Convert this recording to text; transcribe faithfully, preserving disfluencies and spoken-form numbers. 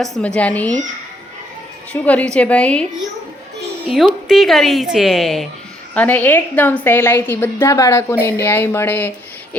સરસ મજાની શું કર્યું છે ભાઈ? યુક્તિ કરી છે અને એકદમ સહેલાઈથી બધા બાળકોને ન્યાય મળે.